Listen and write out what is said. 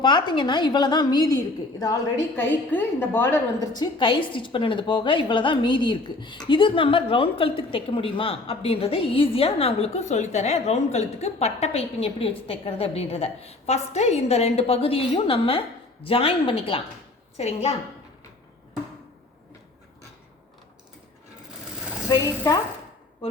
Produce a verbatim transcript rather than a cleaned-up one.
பார்த்தீங்கன்னா இவ்வளோ தான் மீதி இருக்குது. இது ஆல்ரெடி கைக்கு இந்த பார்டர் வந்துருச்சு. கை ஸ்டிச் பண்ணினது போக இவ்வளோ தான் மீதி இருக்குது. இது நம்ம ரவுண்ட் கழுத்துக்கு தைக்க முடியுமா அப்படின்றத ஈஸியாக நான் உங்களுக்கு சொல்லித்தரேன். ரவுண்ட் கழுத்துக்கு பட்டை பைப்பிங் எப்படி வச்சு தைக்கிறது அப்படின்றத ஃபஸ்ட்டு இந்த ரெண்டு பகுதியையும் நம்ம ஜாயின் பண்ணிக்கலாம். சரிங்களா? ஸ்ட்ரெயிட்டாக.